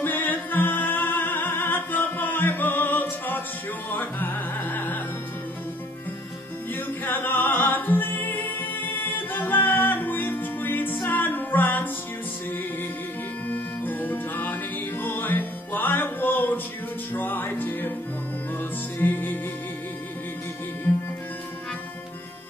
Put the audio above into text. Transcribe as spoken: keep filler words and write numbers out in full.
That the Bible touched your hand, you cannot lead the land with tweets and rants, you see. Oh, Donny boy, why won't you try diplomacy?